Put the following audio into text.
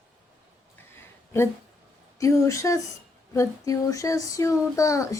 പ്രത്യൂഷസ്യൂത.